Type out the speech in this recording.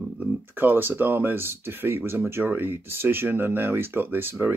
The Carlos Adames defeat was a majority decision, and now he's got this very